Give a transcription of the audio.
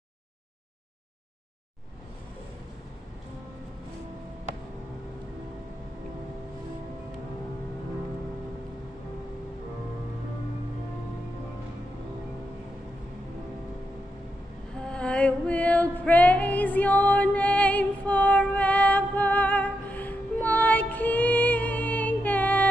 I will praise your name forever, my King.